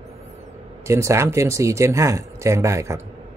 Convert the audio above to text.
Gen 3 Gen 4 Gen 5 แจ้งได้ครับ